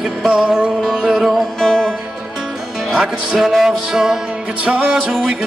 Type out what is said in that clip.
Could borrow a little more. I could sell off some guitars and we could.